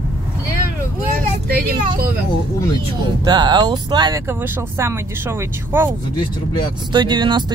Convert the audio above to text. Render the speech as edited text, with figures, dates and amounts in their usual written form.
Умный чехол. Да, а у Славика вышел самый дешевый чехол. За 200 рублей акция. 190.